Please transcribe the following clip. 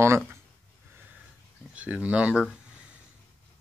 On it. You see the number.